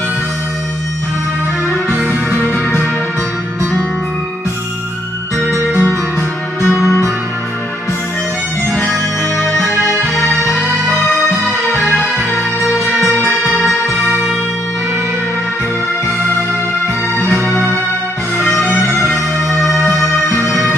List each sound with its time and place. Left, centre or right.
2.0 s music: left
5.4 s music: left
12.9 s music: right
18.4 s music: centre
20.3 s music: centre